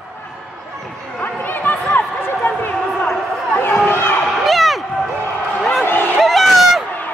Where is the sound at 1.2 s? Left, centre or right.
Left.